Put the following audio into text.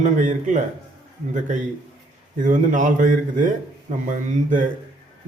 கை இருக்குல்ல, இந்த கை இது வந்து 4.5 இருக்குது. நம்ம இந்த